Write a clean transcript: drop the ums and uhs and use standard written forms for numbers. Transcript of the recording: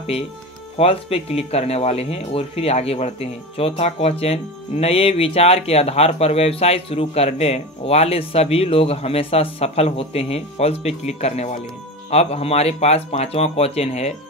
पे फॉल्स पे क्लिक करने वाले हैं और फिर आगे बढ़ते हैं। चौथा क्वेश्चन, नए विचार के आधार पर व्यवसाय शुरू करने वाले सभी लोग हमेशा सफल होते हैं। फॉल्स पे क्लिक करने वाले हैं। अब हमारे पास पांचवा क्वेश्चन है।